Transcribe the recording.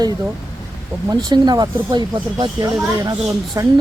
ಇದು ಒಬ್ಬ ಮನುಷ್ಯಂಗೆ ನಾವು 10 ರೂಪಾಯಿ 20 ರೂಪಾಯಿ ಕೇಳಿದರೆ ಏನಾದರೂ ಒಂದು ಸಣ್ಣ.